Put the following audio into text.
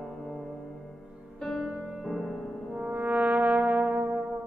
(no speech)